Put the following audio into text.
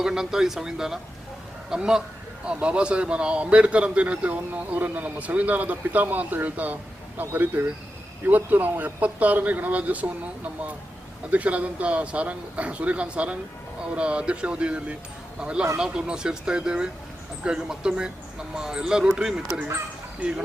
ಒಳಗೊಂಡಂಥ ಈ ಸಂವಿಧಾನ ನಮ್ಮ ಬಾಬಾ ಸಾಹೇಬ, ನಾವು ಅಂಬೇಡ್ಕರ್ ಅಂತ ಏನು ಹೇಳ್ತೇವೆ, ಅವರನ್ನು ನಮ್ಮ ಸಂವಿಧಾನದ ಪಿತಾಮಹ ಅಂತ ಹೇಳ್ತಾ ನಾವು ಕರಿತೇವೆ. ಇವತ್ತು ನಾವು 76ನೇ ಗಣರಾಜ್ಯೋತ್ಸವವನ್ನು ನಮ್ಮ ಅಧ್ಯಕ್ಷರಾದಂಥ ಸೂರ್ಯಕಾಂತ್ ಸಾರಂಗ್ ಅವರ ಅಧ್ಯಕ್ಷಾವಧಿಯಲ್ಲಿ ನಾವೆಲ್ಲ ಹೊನ್ನಾವರ ಕ್ಲಬ್ನವ್ರು ಸೇರಿಸ್ತಾ ಇದ್ದೇವೆ. ಅದಕ್ಕಾಗಿ ಮತ್ತೊಮ್ಮೆ ನಮ್ಮ ಎಲ್ಲ ರೋಟರಿ ಮಿತ್ರರಿಗೆ ಈ.